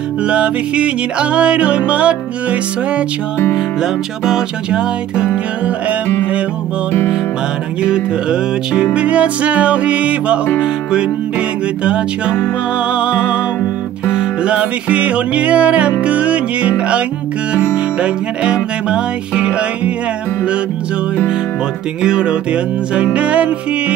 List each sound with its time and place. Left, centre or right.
0.2 s music: right
3.5 s music: centre
7.8 s music: centre
22.0 s music: centre